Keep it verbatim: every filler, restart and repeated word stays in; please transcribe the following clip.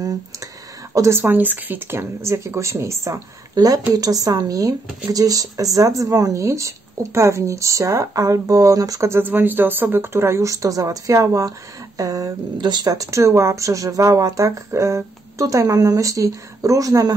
odesłani z kwitkiem z jakiegoś miejsca. Lepiej czasami gdzieś zadzwonić, upewnić się, albo na przykład zadzwonić do osoby, która już to załatwiała, doświadczyła, przeżywała, tak? Tutaj mam na myśli różne mechanizmy.